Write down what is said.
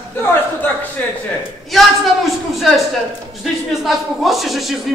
Któż to tak krzyczy? Jadź na muśku wrzeszcze! Wżdyć mnie znać po głosie, że się z nim